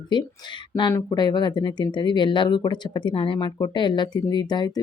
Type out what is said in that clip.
ನಾನು ಕೂಡ ಇವಾಗ ಅದನ್ನೇ ತಿಂತಾಯಿದ್ದೀವಿ. ಎಲ್ಲರಿಗೂ ಕೂಡ ಚಪಾತಿ ನಾನೇ ಮಾಡಿಕೊಟ್ಟೆ, ಎಲ್ಲ ತಿಂದಿದ್ದಾಯಿತು.